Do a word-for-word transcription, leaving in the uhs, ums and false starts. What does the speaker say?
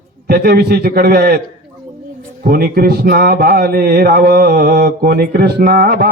त्याच्याविषयीचे कडवे आहेत. कोणी कृष्णा भाले राव, कोणी कृष्णा.